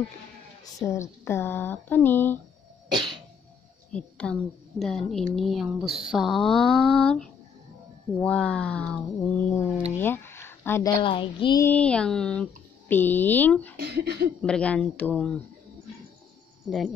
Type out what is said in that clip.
Serta apa nih? Hitam, dan ini yang besar. Wow, ungu ya. Ada lagi yang pink bergantung. Dan